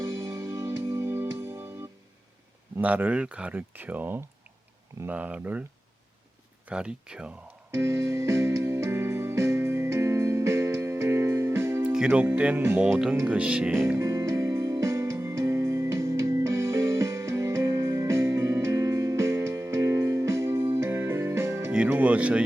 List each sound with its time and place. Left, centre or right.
0.0 s music: right
2.8 s speech: centre
6.7 s speech: centre
7.7 s music: right
11.8 s music: centre
12.4 s speech: centre
13.7 s music: right
21.8 s speech: centre